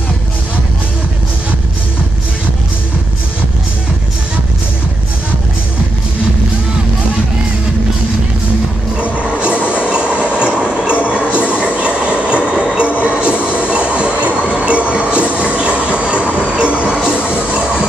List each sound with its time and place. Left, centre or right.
8.9 s music: right
9.7 s train: right
11.1 s music: right
11.5 s train: right
16.8 s a sound: centre
17.1 s a sound: left